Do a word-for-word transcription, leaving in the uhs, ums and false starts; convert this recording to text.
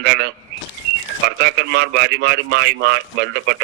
എന്താണ്? ഭർത്താക്കന്മാർ ഭാര്യമാരുമായി മാ- ബന്ധപ്പെട്ട.